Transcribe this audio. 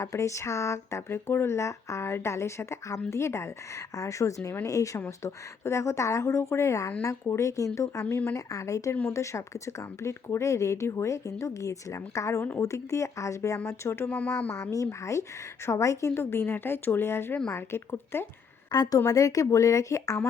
তারপরে শাক, তারপরে করলা আর ডালের সাথে আম দিয়ে ডাল আর সজনে, মানে এই সমস্ত। তো দেখো তাড়াহুড়ো করে রান্না করে কিন্তু আমি মানে 2:30-এর মধ্যে সব কিছু কমপ্লিট করে রেডি হয়ে কিন্তু গিয়েছিলাম, কারণ ওদিক দিয়ে আসবে আমার ছোটো মামা, মামি, ভাই সবাই কিন্তু দিনহাটায় চলে আসবে মার্কেট করতে। আর তোমাদেরকে বলে রাখি, আমার